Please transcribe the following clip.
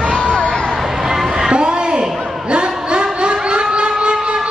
Coi, lắc lắc lắc lắc lắc lắc.